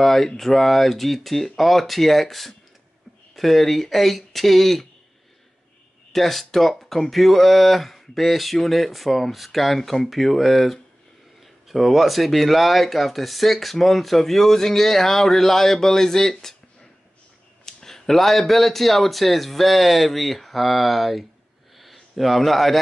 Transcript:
Drive GT RTX 3080 desktop computer base unit from ScanComputers. So what's it been like after 6 months of using it? How reliable is it? Reliability, I would say, is very high. You know, I've not had